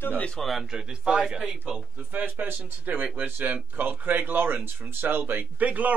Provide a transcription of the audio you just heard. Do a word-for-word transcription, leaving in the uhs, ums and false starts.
Done this one, Andrew? This Five burger? people. The first person to do it was um, called Craig Lawrence from Selby. Big Lawrence.